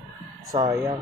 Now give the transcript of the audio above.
Sayang.